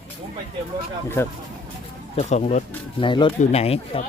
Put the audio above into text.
นะครับ เจ้าของรถไหนรถอยู่ไหนครับ